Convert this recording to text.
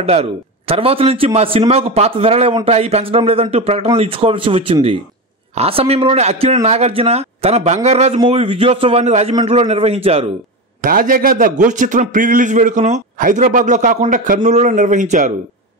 పడ్డారు. తర్వాత నుంచి మా సినిమాకు పాత ధరలే ఉంటాయి, పెంచడం లేదంటూ ప్రకటనలు ఇచ్చుకోవాల్సి వచ్చింది. ఆ సమయంలోనే అక్కినేని నాగార్జున తన బంగారాజు మూవీ విజయోత్సవాన్ని రాజమండ్రిలో నిర్వహించారు. తాజాగా the ghost చిత్రం ప్రీ రిలీజ్ వేడుకను హైదరాబాద్ లో కాకుండా కర్నూలులో నిర్వహించారు.